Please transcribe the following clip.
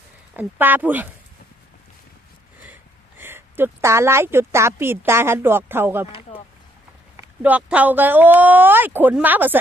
อันป้าพูด จุดตาลายจุดตาปีนตาหันดอกเท่ากับ หาดอก ดอกเท่ากันโอ้ยขนมาภาษา